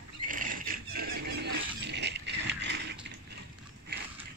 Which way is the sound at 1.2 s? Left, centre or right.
Right.